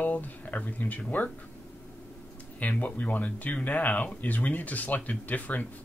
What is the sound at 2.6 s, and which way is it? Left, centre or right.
Speech, left.